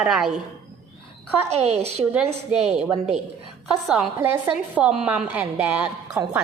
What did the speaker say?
อะไร ข้อ A Children's Day วันเด็ก ข้อ 2 Present for Mom and Dad ของขวัญ